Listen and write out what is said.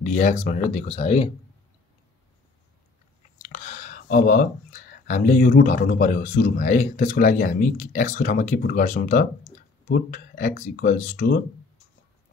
Dx भनेर दिएको छ है। अब हामीले यो रुट हटाउनु पर्यो सुरुमा है। त्यसको लागि हामी एक्सको ठाउँमा के पुट गर्छौँ त? Put x equals to.